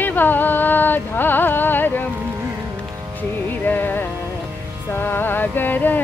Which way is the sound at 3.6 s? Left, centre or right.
Left.